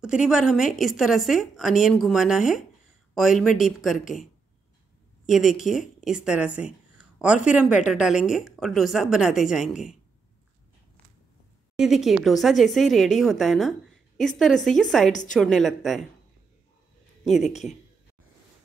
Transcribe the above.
उतनी बार हमें इस तरह से अनियन घुमाना है ऑयल में डीप करके। ये देखिए इस तरह से। और फिर हम बैटर डालेंगे और डोसा बनाते जाएंगे। ये देखिए डोसा जैसे ही रेडी होता है ना, इस तरह से ये साइड्स छोड़ने लगता है। ये देखिए।